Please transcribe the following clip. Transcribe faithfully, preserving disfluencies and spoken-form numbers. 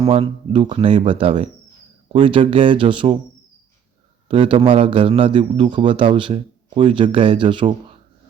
દુઃખ નહીં બતાવે. કોઈ જગ્યાએ જશો તો એ તમારા ઘરના દુઃખ બતાવશે. કોઈ જગ્યાએ જશો.